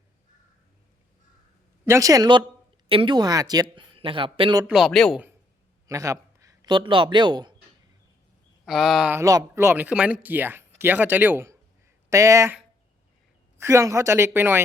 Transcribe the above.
อย่างเช่นรถ MU57 นะครับ เป็นรถรอบเร็ว นะครับ รถรอบเร็ว รอบนี่คือหมายถึงเกียร์ เกียร์เขาจะเร็ว แต่ เครื่องเขาจะเล็กไปหน่อย